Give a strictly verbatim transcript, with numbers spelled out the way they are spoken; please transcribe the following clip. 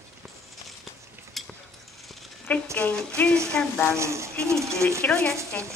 ゼッケンじゅうさんばん清水宏保選手。